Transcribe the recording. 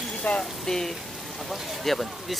Bisa di apa? Di apa? Di.